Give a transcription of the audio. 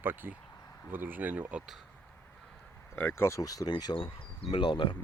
Paki w odróżnieniu od kosów, z którymi są mylone.